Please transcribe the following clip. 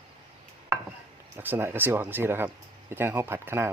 ลักษณะก็สิออกจั่งซี้แหละครับ คือจั่งเราผัดคะน้า